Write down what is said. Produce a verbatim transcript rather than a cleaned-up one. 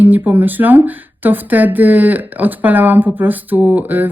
Nie pomyślą, to wtedy odpalałam po prostu.